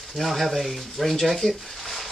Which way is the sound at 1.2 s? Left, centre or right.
Centre.